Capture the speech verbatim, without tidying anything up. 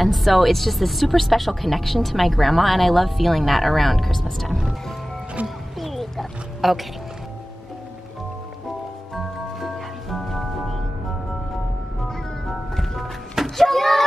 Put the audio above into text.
And so it's just this super special connection to my grandma, and I love feeling that around Christmas time. Here you go. Okay.